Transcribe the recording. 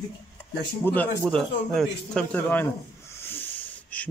Ya şimdi Bu da evet, tabii aynen.